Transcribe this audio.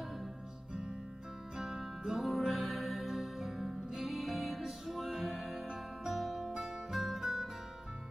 Go round in a swirl.